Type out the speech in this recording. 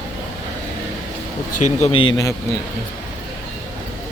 ลูกชิ้นก็มีนะครับนี่